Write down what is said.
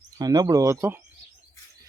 આ નબળો હતો.